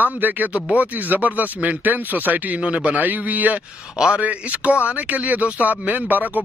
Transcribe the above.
हम देखें तो बहुत ही जबरदस्त मेंटेन सोसाइटी इन्होंने बनाई हुई है। और इसको आने के लिए दोस्तों आप मेन बाराकोट।